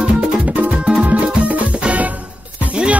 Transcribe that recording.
Ilé.